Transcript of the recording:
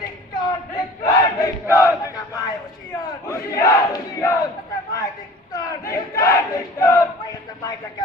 ধিক্কার, ধিক্কার, ধিক্কার। SFI হুঁশিয়ার, হুঁশিয়ার, হুঁশিয়ার। SFI ধিক্কার, ধিক্কার, ধিক্কার। SFI থেকে।